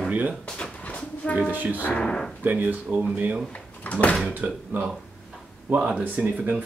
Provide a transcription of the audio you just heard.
Rear. Okay, the Shih Tzu, 10 years old male, not neutered. Now, what are the significant